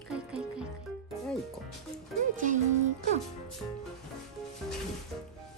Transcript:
行こう行こう行こう。はい、行こう。うん、じゃあ行こう。